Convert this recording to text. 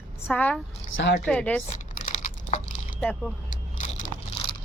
Saha Saha traders. দেখো।